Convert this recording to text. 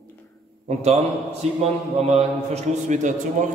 Und dann sieht man, wenn man den Verschluss wieder zumacht,